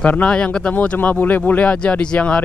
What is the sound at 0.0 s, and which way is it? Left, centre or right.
Speech, left.